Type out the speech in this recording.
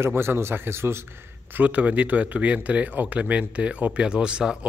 Muéstranos a Jesús, fruto bendito de tu vientre, oh clemente, oh piadosa, oh